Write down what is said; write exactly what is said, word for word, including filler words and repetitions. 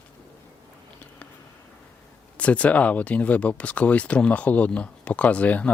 Ц Ц А, от він вибив пусковий струм на холодну, показує на.